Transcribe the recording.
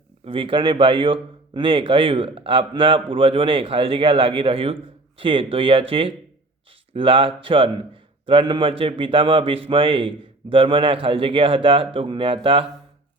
વિકર્ણે ભાઈઓને કહ્યું, આપના પૂર્વજોને ખાલી જગ્યા લાગી રહ્યું છે. તો અહીંયા છે લાછન. 3 નંબર છે, પિતામહ ભીષ્મ એ ધર્મના ખાલી જગ્યા હતા. તો જ્ઞાતા.